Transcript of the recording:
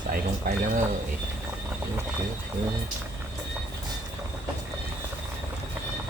ใส่ลงไปเลย ชึบชึบชึบ